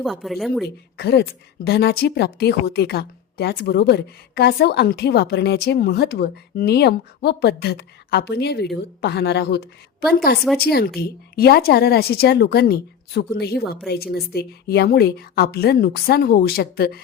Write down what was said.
वापरल्यामुळे खरंच धनाची प्राप्ती होते का? त्याचबरोबर कासव अंगठी वापरण्याचे महत्त्व, नियम व पद्धत आपण या व्हिडिओत पाहणार आहोत. पण कासवाची अंगठी या चार राशीच्या लोकांनी चुकूनही वापरायची नसते, यामुळे आपलं नुकसान होऊ शकतं.